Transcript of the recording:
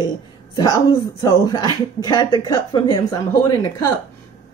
So I got the cup from him. So I'm holding the cup.